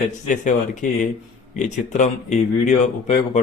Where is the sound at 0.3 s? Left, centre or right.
Left.